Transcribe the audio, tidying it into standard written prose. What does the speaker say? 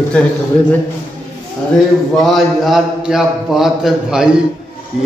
देखते हैं कमरे में। अरे वाह यार, क्या बात है भाई।